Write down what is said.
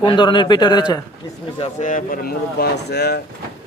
কোন ধরনের পিঠা রয়েছে? কিসমিস আছে, পরে মুরব্বা আছে।